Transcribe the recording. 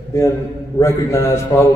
Been recognized probably.